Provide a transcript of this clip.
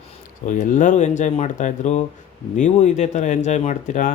So ಎಲ್ಲರೂ enjoy ಮಾಡ್ತಾಯಿದ್ರು. ನೀವು ಇದೇ ಥರ ಎಂಜಾಯ್ ಮಾಡ್ತೀರಾ.